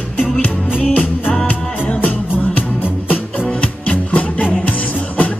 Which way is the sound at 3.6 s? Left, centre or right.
Left.